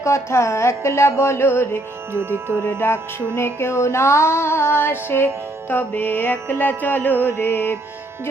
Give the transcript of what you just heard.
কথা একলা বলো রে, যদি তোর ডাক শুনে কেউ না আসে তবে একলা চলো রে।